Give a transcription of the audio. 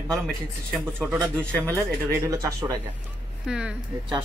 ভালো matrix shampoo ছোটটা 200 ml এর, এটা রেট হলো 400 টাকা।